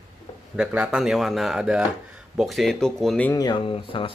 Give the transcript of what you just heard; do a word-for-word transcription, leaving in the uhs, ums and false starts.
Udah kelihatan ya warna ada boxnya itu kuning yang sangat.